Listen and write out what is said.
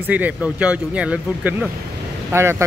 Xi đẹp, đồ chơi chủ nhà lên full kính rồi. Đây là từ.